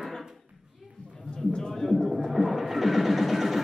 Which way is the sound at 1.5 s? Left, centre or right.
Left.